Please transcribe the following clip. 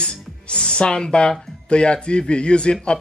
Soundbar to your TV using.